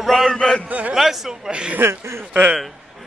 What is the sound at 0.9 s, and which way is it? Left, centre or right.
Speech, centre.